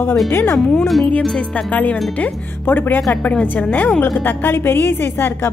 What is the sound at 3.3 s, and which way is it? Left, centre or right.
Speech, left.